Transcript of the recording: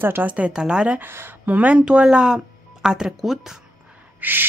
Această etalare, momentul ăla a trecut.